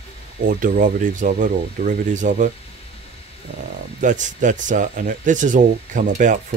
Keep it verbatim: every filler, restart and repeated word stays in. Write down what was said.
Or derivatives of it, or derivatives of it. Um, that's that's uh, and it, this has all come about from.